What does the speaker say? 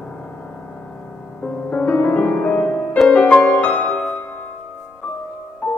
(no speech)